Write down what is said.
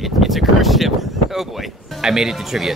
It's a cruise ship. Oh boy. I made it to trivia.